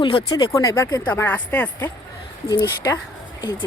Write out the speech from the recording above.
ফুল হচ্ছে দেখুন। এবার কিন্তু আমার আস্তে আস্তে জিনিসটা এই যে।